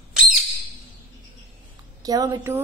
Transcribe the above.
क्या हुआ मिट्टू?